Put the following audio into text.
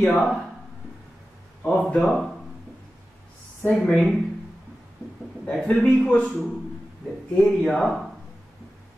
Of the segment, that will be equals to the area.